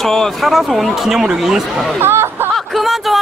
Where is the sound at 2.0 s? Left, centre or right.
Right.